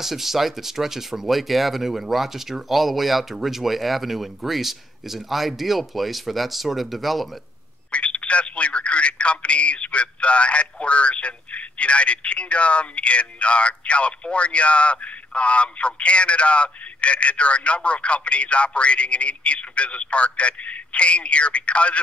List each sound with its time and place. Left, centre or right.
0.0 s speech: centre
7.9 s speech: left